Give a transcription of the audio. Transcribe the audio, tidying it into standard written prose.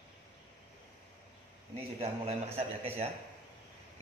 Ini sudah mulai masak ya guys ya.